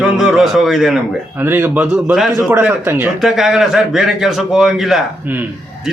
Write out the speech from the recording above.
ಒಂದು ರೋಸ್ ಹೋಗಿದೆ ನಮ್ಗೆ. ಅಂದ್ರೆ ಈಗ ಬದುಕಿದ್ರು ಕೂಡ ಸತ್ತಂಗೆ. ಸುತ್ತಕ್ಕಾಗಲ್ಲ ಸರ್, ಬೇರೆ ಕೆಲ್ಸಕ್ಕೆ ಹೋಗಂಗಿಲ್ಲ.